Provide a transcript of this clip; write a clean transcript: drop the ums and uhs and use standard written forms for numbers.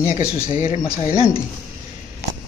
Tenía que suceder más adelante.